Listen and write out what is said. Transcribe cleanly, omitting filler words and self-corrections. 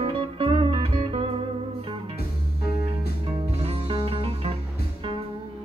(no speech)